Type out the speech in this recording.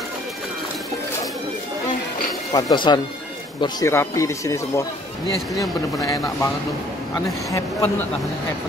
Pantesan bersih rapi di sini semua. Ini es krimnya bener-bener enak banget loh. Aneh happen lah, aneh happen.